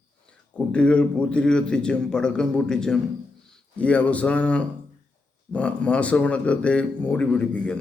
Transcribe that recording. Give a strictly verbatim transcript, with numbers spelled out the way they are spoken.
കുട്ടികൾ പൂത്തിരി കത്തിച്ചും പടക്കം പൊട്ടിച്ചും ഈ അവസാന മാസവണക്കത്തെ മോടി പിടിപ്പിക്കുന്നു.